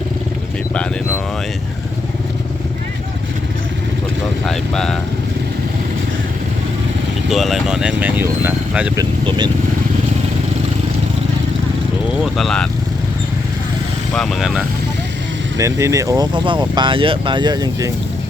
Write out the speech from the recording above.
มีปลาน้อยๆคนก็ขายปลา มีตัวอะไรนอนแอ้งแมงอยู่นะ น่าจะเป็นตัวเม่น โอ้ตลาด ว่างเหมือนกันนะ เน้นที่นี่โอ้เขาบอกว่าปลาเยอะปลาเยอะจริงๆ